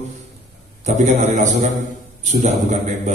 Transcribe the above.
Tapi kan Ari Lasso kan sudah bukan member.